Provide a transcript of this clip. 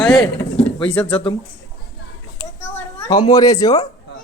એ પૈસા જતો હમો રે છે હો.